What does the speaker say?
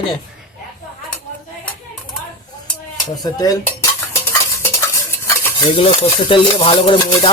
সর্ষের তেল, এগুলো সর্ষের তেল দিয়ে ভালো করে ময়দা।